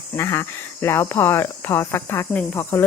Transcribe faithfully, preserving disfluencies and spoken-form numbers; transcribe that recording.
นะคะ แล้วพอพอสักพักหนึ่งพอเขาเริ่ม